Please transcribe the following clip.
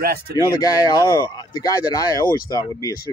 You know, the guy that I always thought would be a